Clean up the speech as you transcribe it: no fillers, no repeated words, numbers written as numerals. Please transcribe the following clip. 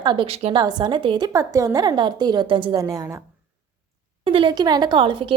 അപേക്ഷിക്കേണ്ട അവസാന തീയതി 10/1/2025 തന്നെയാണ്. ഇതിലേക്ക് വേണ്ട ക്വാളിഫിക്കേഷൻ.